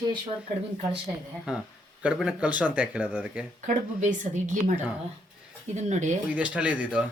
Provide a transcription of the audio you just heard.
ವಿಶೇಷವಾದ ಕಡುಬಿನ ಕಳಶ ಇದೆ. ಕಡುಬಿನ ಕಲಶ ಅಂತ ಯಾಕೆ ಹೇಳೋದು ಅದಕ್ಕೆ? ಕಡುಬು ಬೇಯಿಸೋದು, ಇಡ್ಲಿ ಮಾಡೋದು. ಇದನ್ನ ನೋಡಿ. ಇದು ಎಷ್ಟು ಹಳೇದು ಇದು?